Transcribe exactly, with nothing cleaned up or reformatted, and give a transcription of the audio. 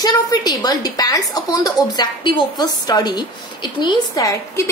Of a table depends upon the objective of a study. It means that कि।